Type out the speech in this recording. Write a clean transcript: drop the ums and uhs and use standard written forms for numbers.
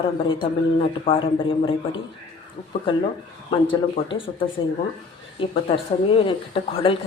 தமிழ்நாட்டு பாரம்பரிய முறைப்படி உப்புக்கல்லும் மஞ்சளும் போட்டு சுத்தம் செய்வோம். இப்போ தற்சமயம் என்கிட்ட குடல்.